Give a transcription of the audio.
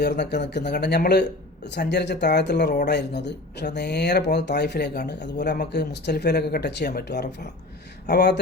ഉയർന്നൊക്കെ നിൽക്കുന്നത്. കാരണം നമ്മൾ സഞ്ചരിച്ച താഴത്തുള്ള റോഡായിരുന്നു അത്. പക്ഷേ നേരെ പോകുന്നത് തായിഫിലേക്കാണ്. അതുപോലെ നമുക്ക് മുസ്തലിഫയിലേക്കൊക്കെ ടച്ച് ചെയ്യാൻ പറ്റും, അറഫ ആ ഭാഗത്ത്.